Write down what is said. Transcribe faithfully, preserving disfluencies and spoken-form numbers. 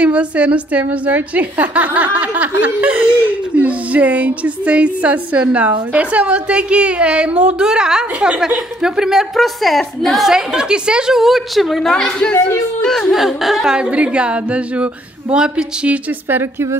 Em você nos termos do artigo. Ai, que lindo! Gente, sensacional. Esse eu vou ter que é, emoldurar. Meu primeiro processo. Não sei, que seja o último, em nome de Jesus. Ai, obrigada, Ju. Bom apetite, espero que você